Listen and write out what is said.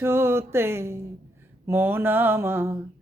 কিছুতে মন আমার।